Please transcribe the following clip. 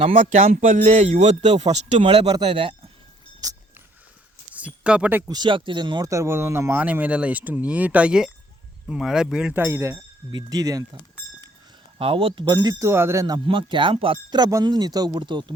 ನಮ್ಮ ಕ್ಯಾಂಪಲ್ಲಿ ಇವತ್ತು ಫಸ್ಟ್ ಮಳೆ ಬರ್ತಾ ಇದೆ. ಸಿಕ್ಕಾಪಟ್ಟೆ ಖುಷಿ ಆಗ್ತಿದೆ. ನೋಡ್ತಾ ಇರ್ಬೋದು, ನಮ್ಮ ಆನೆ ಮೇಲೆಲ್ಲ ಎಷ್ಟು ನೀಟಾಗಿ ಮಳೆ ಬೀಳ್ತಾ ಇದೆ, ಬಿದ್ದಿದೆ ಅಂತ. ಆವತ್ತು ಬಂದಿತ್ತು, ಆದರೆ ನಮ್ಮ ಕ್ಯಾಂಪ್ ಹತ್ರ ಬಂದು ನಿಂತೋಗ್ಬಿಡ್ತು.